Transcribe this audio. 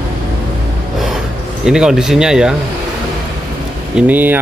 Ini kondisinya ya. Ini.